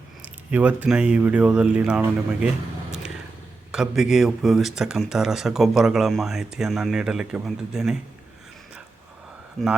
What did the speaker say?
ಇವತ್ತಿನ ಈ ವಿಡಿಯೋದಲ್ಲಿ ನಾನು ನಿಮಗೆ ಕಬ್ಬಿಗೆ ಉಪಯೋಗಿಸ್ತಕ್ಕಂಥ ರಸಗೊಬ್ಬರಗಳ ಮಾಹಿತಿಯನ್ನು ನೀಡಲಿಕ್ಕೆ ಬಂದಿದ್ದೇನೆ.